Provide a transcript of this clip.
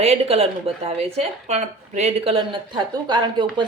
Red કલરનું બતાવે છે, પણ રેડ કલર નથી થતું, કારણ કે ઉપર.